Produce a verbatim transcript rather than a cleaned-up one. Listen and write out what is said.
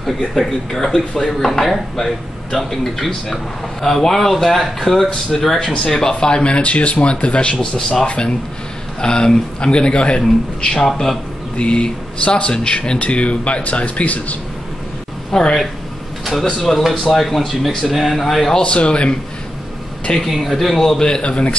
We get a good garlic flavor in there by dumping the juice in. Uh, while that cooks, the directions say about five minutes. You just want the vegetables to soften. Um, I'm gonna go ahead and chop up the sausage into bite-sized pieces. All right, so this is what it looks like once you mix it in. I also am taking, uh, doing a little bit of an